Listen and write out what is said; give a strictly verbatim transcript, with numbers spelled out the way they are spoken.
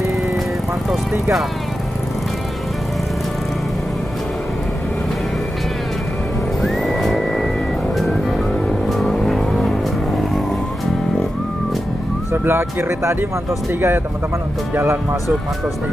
Mantos tiga. Sebelah kiri tadi Mantos tiga ya teman-teman, untuk jalan masuk Mantos tiga.